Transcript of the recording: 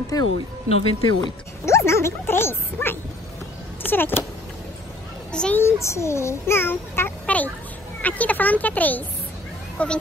98. Duas não, vem com três. Uai. Deixa eu tirar aqui. Gente, não, tá, peraí. Aqui tá falando que é 3 por